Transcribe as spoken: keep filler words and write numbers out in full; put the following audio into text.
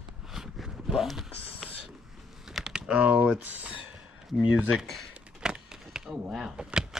Box. Oh, it's music. Oh, wow.